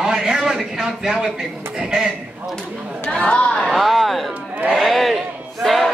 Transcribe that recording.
I want everyone to count down with me. 10, 9, 8, 7.